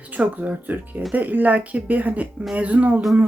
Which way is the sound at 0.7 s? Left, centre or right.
Right.